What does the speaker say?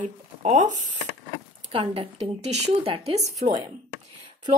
Of conducting tissue, that is phloem.